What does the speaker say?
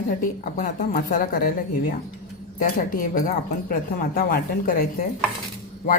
त्यासाठी आपण आता मसाला करायला घेऊया. त्यासाठी हे बघा, आपण प्रथम आता वाटण करायचं आहे.